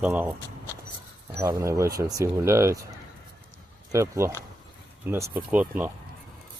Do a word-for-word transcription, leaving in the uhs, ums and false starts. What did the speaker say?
Канал. Гарний вечір, всі гуляють. Тепло, не спекотно.